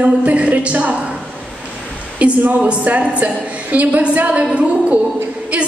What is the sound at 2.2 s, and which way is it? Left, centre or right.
A woman's voice, right.